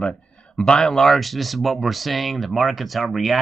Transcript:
But by and large, this is what we're seeing. The markets are reacting.